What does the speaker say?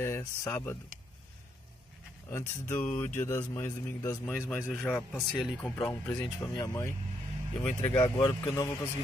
É sábado, antes do Dia das Mães, Domingo das Mães, mas eu já passei ali comprar um presente pra minha mãe. Eu vou entregar agora porque eu não vou conseguir.